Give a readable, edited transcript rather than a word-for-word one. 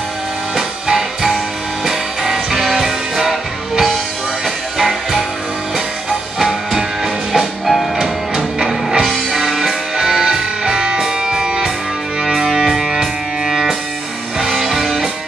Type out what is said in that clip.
Shattered by your friend.